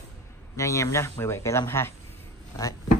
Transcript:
Nha anh em nhá, 17 cây 52. Đấy.